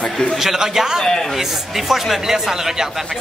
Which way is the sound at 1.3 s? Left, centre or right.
Centre.